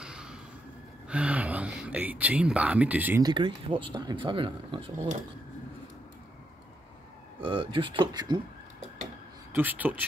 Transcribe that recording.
Well, 18 balmy dizzying degrees. What's that in Fahrenheit? Let's have a look. Just touch.